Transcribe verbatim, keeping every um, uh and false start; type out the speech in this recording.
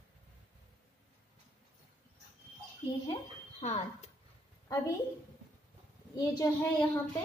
ये है हाथ। अभी ये जो है यहाँ पे।